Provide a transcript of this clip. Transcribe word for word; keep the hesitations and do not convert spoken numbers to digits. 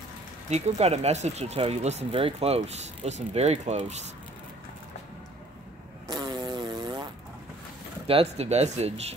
Nico got a message to tell you. Listen very close. Listen very close. That's the message.